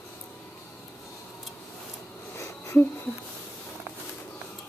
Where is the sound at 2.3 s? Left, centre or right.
Left.